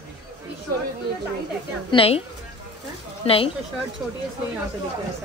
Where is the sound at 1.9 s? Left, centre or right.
Centre.